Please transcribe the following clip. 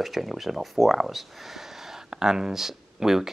journey, which was about 4 hours. And we were